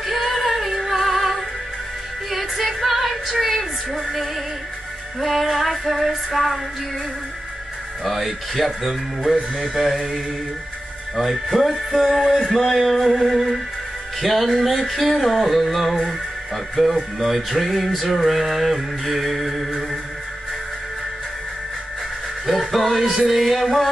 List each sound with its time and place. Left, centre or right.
0.0 s female singing: centre
2.3 s music: centre
8.0 s music: centre
9.8 s mantra: centre
11.1 s music: centre
22.5 s music: centre